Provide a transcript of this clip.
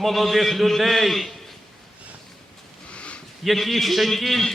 Молодих людей, які ще тільки.